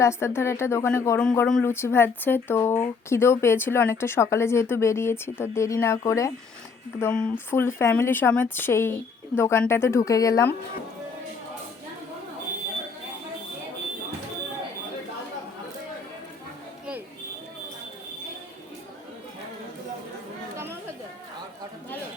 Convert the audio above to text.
রাস্তার ধারে একটা দোকানে গরম গরম লুচি ভাজছে, তো খিদেও পেয়েছিল অনেকটা সকালে যেহেতু বেরিয়েছি, তো দেরি না করে একদম ফুল ফ্যামিলি সমেত সেই দোকানটাতে ঢুকে গেলাম।